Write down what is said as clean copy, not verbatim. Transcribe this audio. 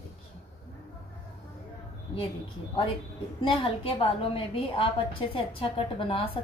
ये देखिए, और इतने हल्के बालों में भी आप अच्छे से अच्छा कट बना सकते।